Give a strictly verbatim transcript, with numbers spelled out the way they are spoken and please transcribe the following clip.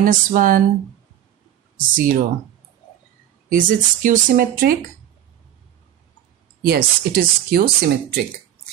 Minus one, zero. Is it skew symmetric? Yes, it is skew symmetric.